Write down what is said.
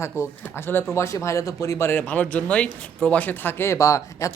থাকুক। আসলে প্রবাসী ভাইরা তো পরিবারের ভালোর জন্যই প্রবাসে থাকে বা এত।